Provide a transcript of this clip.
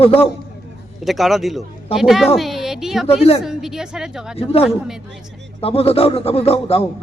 দাও। এটা কারা দিল? এটা তাপস দাও। শিবুদা এডি অফিস দিলেন? বিডিও স্যারের যোগাযোগ শিবুদা আসুন। মাধ্যমে দিয়েছেন। তাপস দাও না, তাপস দাও, দাও।